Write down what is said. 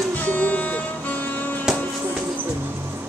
Go over here. Let's go to the face.